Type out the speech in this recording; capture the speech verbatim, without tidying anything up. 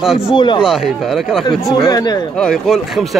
البوله. الله يبارك، راكم تسمعوا، راه يقول خمسة.